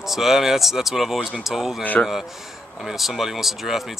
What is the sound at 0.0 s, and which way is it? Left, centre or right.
Speech, centre.